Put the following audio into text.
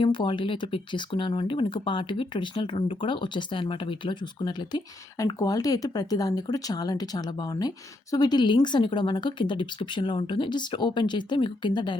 క్వాలిటీలో అయితే పిక్ చేసుకున్నాను అండి. మనకు party wear, traditional రెండు కూడా వచ్చేస్తాయి అనమాట వీటిలో చూసుకున్నట్లయితే. అండ్ క్వాలిటీ అయితే ప్రతి దాన్ని కూడా చాలా అంటే చాలా బాగున్నాయి. సో వీటి లింక్స్ అన్ని కూడా మనకు కింద డిస్క్రిప్షన్లో ఉంటుంది. జస్ట్ ఓపెన్ చేస్తే మీకు కింద.